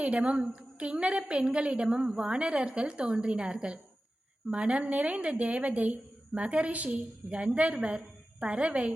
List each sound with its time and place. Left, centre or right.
0.0 s a woman's voice: right